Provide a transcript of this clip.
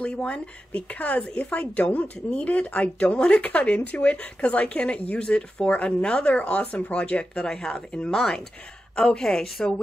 One, because if I don't need it, I don't want to cut into it because I can use it for another awesome project that I have in mind. Okay, so